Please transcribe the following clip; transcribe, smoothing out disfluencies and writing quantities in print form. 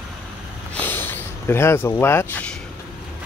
It has a latch.